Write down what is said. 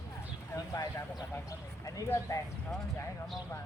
อธิบายตามภาษาอันนี้ก็แต่งเขาอยากให้เขามองมา